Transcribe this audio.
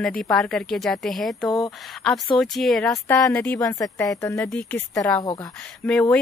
नदी पार करके जाते हैं। तो आप सोचिए, रास्ता नदी बन सकता है तो नदी किस तरह होगा। मैं वही।